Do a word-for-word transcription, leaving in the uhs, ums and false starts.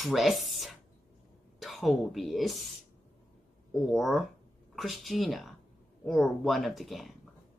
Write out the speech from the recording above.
Chris, Tobias, or Christina, or one of the gang.